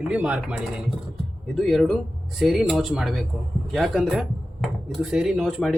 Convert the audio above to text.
ಇಲ್ಲಿ ಮಾರ್ಕ್ ಮಾಡಿದ್ದೀನಿ. ಇದು ಎರಡು ಸೇರಿ ನಾಚ್ ಮಾಡಬೇಕು. ಯಾಕಂದರೆ ಇದು ಸೇರಿ ನಾಚ್ ಮಾಡಿ.